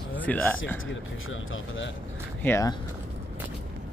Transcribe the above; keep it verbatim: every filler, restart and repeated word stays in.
See that? Sick to get a picture on top of that. Yeah.